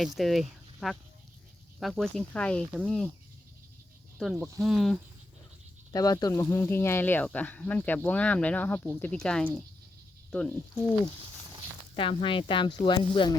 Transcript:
เตย ผักหัวสิงไคก็มี ต้นบักฮุ่ง แต่ว่าต้นบักฮุ่งที่ใหญ่แล้วกะ มันกะบ่งามเลยเนาะ เฮาปลูกแต่ปีกายนี่ ต้นพลู ตามไฮ่ตามสวนเบื้องน